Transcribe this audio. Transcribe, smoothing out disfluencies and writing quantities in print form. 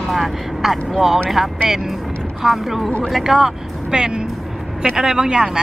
มาอัด vlog นะคะ เป็นความรู้และก็เป็นอะไรบางอย่างนะ